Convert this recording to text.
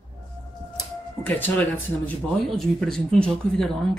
Ok, ciao ragazzi da Magic Boy, oggi vi presento un gioco e vi darò anche